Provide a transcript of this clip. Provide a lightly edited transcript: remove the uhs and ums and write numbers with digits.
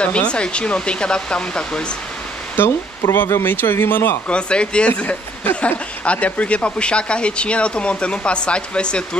É bem certinho, não tem que adaptar muita coisa. Então, provavelmente vai vir manual. Com certeza. Até porque pra puxar a carretinha, né, eu tô montando um Passat que vai ser turbo.